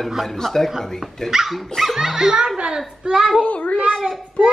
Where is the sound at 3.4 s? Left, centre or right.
Left.